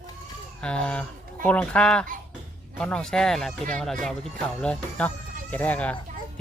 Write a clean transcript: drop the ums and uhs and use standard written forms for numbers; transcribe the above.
โครงหลังคา ของน้องแช่แหละพี่น้องเราจะเอาไปกินข้าวเลยเนาะจะแรกอะ